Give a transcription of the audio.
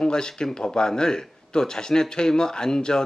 통과시킨 법안을 또 자신의 퇴임 후 안전.